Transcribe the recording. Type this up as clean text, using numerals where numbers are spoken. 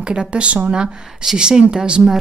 Che la persona si senta smarrita.